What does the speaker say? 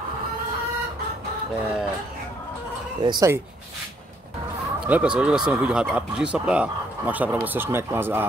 É isso aí. Valeu, pessoal, hoje vai ser um vídeo rapidinho só pra mostrar pra vocês como é que estão